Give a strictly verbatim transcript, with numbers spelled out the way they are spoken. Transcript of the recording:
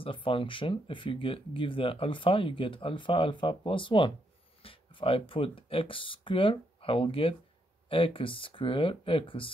A function, if you get give the alpha, you get alpha alpha plus one. If I put x square, I will get x square x.